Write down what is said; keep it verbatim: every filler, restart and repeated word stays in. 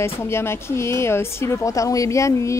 Elles sont bien maquillées, euh, si le pantalon est bien mis.